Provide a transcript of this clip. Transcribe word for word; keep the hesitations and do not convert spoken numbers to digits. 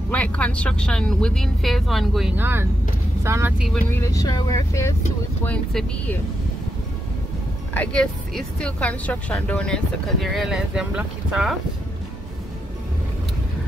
Like construction within phase one going on, so I'm not even really sure where phase two is going to be. I guess it's still construction down here, so because you realize them block it off.